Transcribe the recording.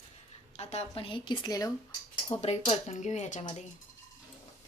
आता आपण हे किसलेलं खोबरं परतून घेऊ याच्यामध्ये.